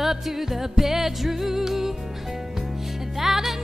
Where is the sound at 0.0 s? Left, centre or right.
Centre.